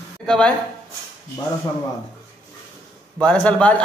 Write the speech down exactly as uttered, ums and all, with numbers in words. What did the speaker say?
कब आए? बारह साल बाद। बारह साल बाद।